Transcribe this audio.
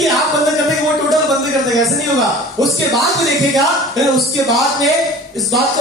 आँख बंद कर देगा, वो टोटल बंद कर देगा, ऐसे नहीं होगा। उसके बाद में देखेगा, उसके बाद में इस बात।